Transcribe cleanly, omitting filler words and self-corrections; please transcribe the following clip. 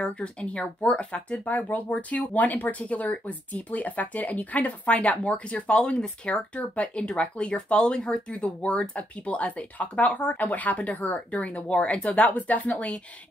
Characters in here were affected by World War II. One in particular was deeply affected, and you kind of find out more because you're following this character, but indirectly you're following her through the words of people as they talk about her and what happened to her during the war. And so that was definitely